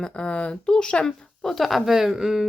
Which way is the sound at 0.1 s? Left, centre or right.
Left.